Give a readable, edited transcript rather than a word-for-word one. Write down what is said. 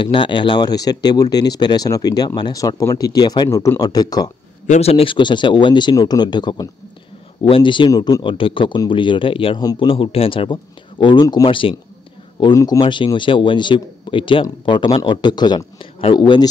মেঘনা এহলাৱাত হৈছে Table Tennis Federation of India, মানে শ্বৰ্ট ফৰ্মত TTFIৰ নতুন অধ্যক্ষ। ইয়াৰ পিছত নেক্সট কুৱেশ্যন আছে, ONGCৰ নতুন অধ্যক্ষ কোন? ONGCৰ নতুন অধ্যক্ষ কোন বুলি যদি ইয়াৰ সম্পূৰ্ণ শুদ্ধ এনচাৰ হ'ব অৰুণ কুমাৰ সিং। অৰুণ কুমাৰ সিং হৈছে ONGCৰ এতিয়া বৰ্তমান অধ্যক্ষজন আৰু ONGC।